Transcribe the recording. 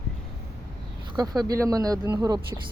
В кафе біля мене один горобчик.